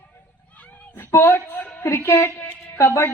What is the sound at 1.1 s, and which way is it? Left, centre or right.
Speech, left.